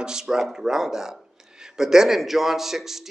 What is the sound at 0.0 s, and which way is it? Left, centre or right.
A man's voice, centre.